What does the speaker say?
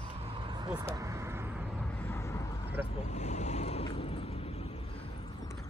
Breath.